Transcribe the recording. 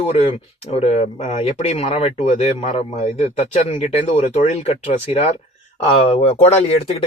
ஒரு ஒரு எப்படி மரம் வெட்டுவது, மரம் இது தச்சன் கிட்டேருந்து ஒரு தொழில் கற்ற சிறார் கோடாலி எடுத்துக்கிட்டு.